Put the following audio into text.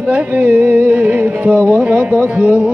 Tavana takıldı.